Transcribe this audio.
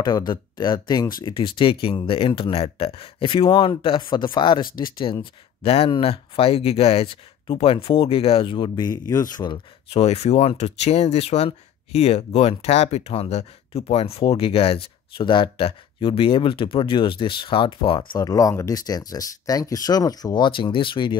Whatever the things it is taking the internet. If you want for the farthest distance, then 5 gigahertz, 2.4 gigahertz would be useful. So if you want to change this one here, go and tap it on the 2.4 gigahertz so that you'll be able to produce this hotspot for longer distances. Thank you so much for watching this video.